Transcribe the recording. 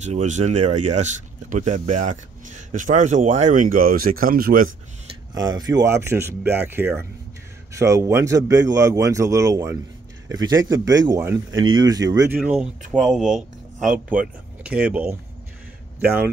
Was in there, I guess. I put that back. As far as the wiring goes, it comes with a few options back here. So one's a big lug, one's a little one. If you take the big one and you use the original 12-volt output cable down.